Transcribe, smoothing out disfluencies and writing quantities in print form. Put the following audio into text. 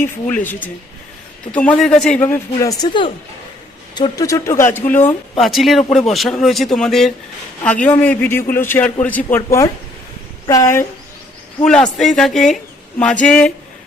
ফুল এসেছে। তো তোমাদের কাছে এইভাবে ফুল আসছে তো? ছোট্ট ছোট্ট গাছগুলো পাঁচিলের ওপরে বসানো রয়েছে। তোমাদের আগেও আমি এই ভিডিওগুলো শেয়ার করেছি পরপর। প্রায় ফুল আসতেই থাকে, মাঝে।